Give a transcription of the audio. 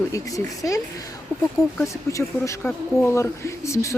XXL упаковка сипучого порошка Color.